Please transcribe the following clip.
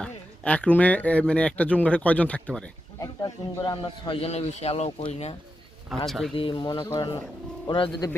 এক রুমে মানে একটা জুম ঘরে কয়জন থাকতে পারে? একটা জুম করে আমরা 6 জনের বেশি অ্যালাউ করি না। আর যদি মনে করেন ওরা যদি।